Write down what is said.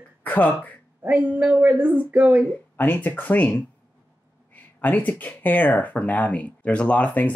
Cook. I know where this is going. I need to clean. I need to care for Nammy. There's a lot of things